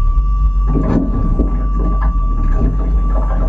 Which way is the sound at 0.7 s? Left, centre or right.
Centre.